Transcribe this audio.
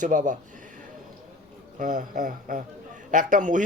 বাবা। হ্যাঁ হ্যাঁ হ্যাঁ, একটা মহিলা।